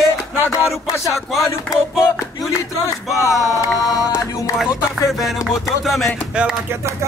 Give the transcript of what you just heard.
Na garupa chacoalha o popô e o litrão de balho. O motor tá fervendo, o motor também. Ela quer tacar.